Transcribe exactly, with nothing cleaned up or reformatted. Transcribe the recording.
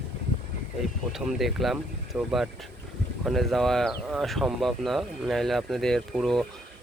এই প্রথম দেখলাম তো, বাট ওখানে যাওয়া সম্ভব না, নাহলে আপনাদের পুরো।